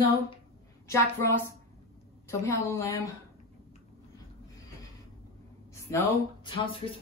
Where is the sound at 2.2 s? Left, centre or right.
Centre.